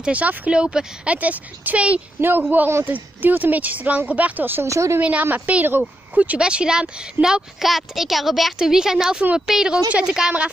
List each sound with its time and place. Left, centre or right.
0.0 s speech: right
4.6 s a woman's voice: right
5.2 s speech: right